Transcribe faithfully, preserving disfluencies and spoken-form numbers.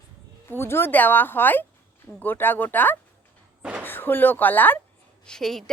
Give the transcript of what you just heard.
পুজো দেওয়া হয় গোটা গোটা ষোলো কলার, সেইটা।